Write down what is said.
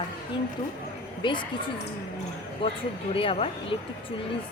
কিন্তু বেশ কিছু বছর ধরে আবার ইলেকট্রিক চুল্লি।